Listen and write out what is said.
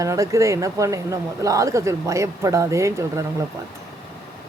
நடக்குதே, என்ன பண்ண, என்ன முதலாவது கர்த்தர் பயப்படாதேன்னு சொல்கிறார் உங்களை பார்த்து.